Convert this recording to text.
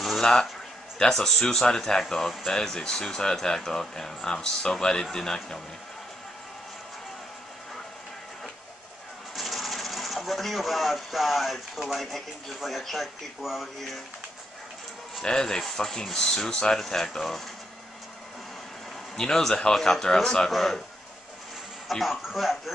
Lot. That's a suicide attack dog. That is a suicide attack dog, and I'm so glad it did not kill me. I'm running around outside so like I can just like attract people out here. That is a fucking suicide attack dog. You know there's a helicopter outside, right? Oh crap!